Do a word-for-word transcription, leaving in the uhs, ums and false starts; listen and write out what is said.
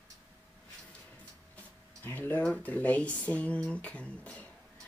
I love the lacing and